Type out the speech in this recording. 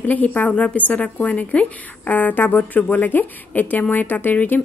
শিপা ওলোৱাৰ পিছত আকৌ এনেকৈ টাবত ৰুব লাগে। এতিয়া মই তাতে ৰুই দিম।